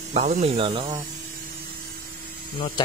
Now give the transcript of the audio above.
Báo với mình là nó cháy.